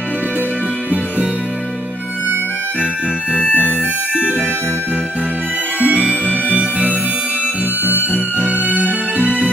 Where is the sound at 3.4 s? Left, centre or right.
Left.